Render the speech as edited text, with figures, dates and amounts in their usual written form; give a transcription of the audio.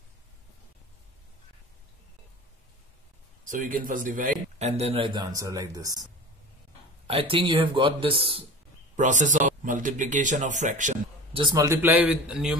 So we can first divide and then write the answer like this. I think you have got this process of multiplication of fraction. Just multiply with